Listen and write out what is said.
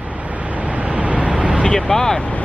to get by.